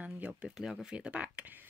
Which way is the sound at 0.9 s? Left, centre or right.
Right.